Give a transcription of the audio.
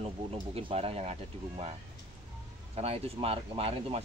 Numpuk-numpukin barang yang ada di rumah. Karena itu kemarin itu masih.